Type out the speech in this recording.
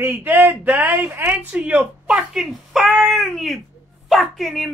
He dead, Dave. Answer your fucking phone, you fucking.